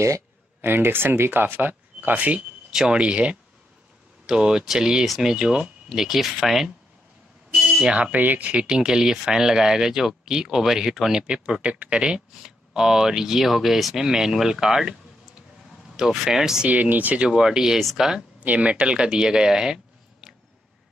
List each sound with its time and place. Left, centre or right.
0.6 s speech: right; by 6.7 s centre
7.5 s a sound: centre
8.0 s speech: right; by 15.0 s centre
16.0 s speech: centre
16.6 s speech: right
17.3 s speech: centre
18.4 s speech: right